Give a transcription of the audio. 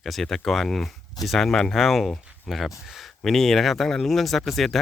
เกษตรกรอีสานบ้านเฮานะครับ มื้อนี้นะครับ ทางร้านรุ่งเรืองทรัพย์เกษตร